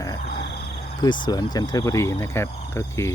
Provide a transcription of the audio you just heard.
พืชสวนจันทบุรีนะครับ ก็คือ